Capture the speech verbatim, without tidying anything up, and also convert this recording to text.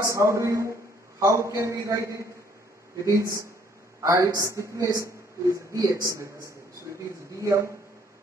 How do you, how can we write it? It is, uh, its thickness is dx, let us say. So it is dm.